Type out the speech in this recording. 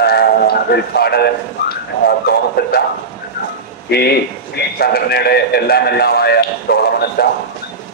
ഉദ്ഘാടകൻ Thomas അച്ച, ഈ സംഘടനയുടെ എല്ലാം എല്ലാമായ സോളമനച്ച,